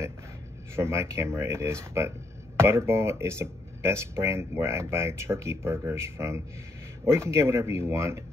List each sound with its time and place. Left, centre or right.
0.7 s speech: centre